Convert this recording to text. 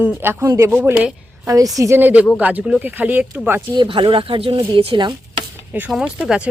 এখন দেবো বলে আমি সিজনে দেবো, গাছগুলোকে খালি একটু বাঁচিয়ে ভালো রাখার জন্য দিয়েছিলাম। এই সমস্ত গাছের।